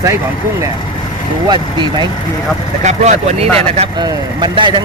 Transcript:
ไซส์ของกุ้งเนี่ยดูว่าดีไหม ดีครับ นะครับเพราะว่าตัวนี้เนี่ยนะครับมันได้ทั้ง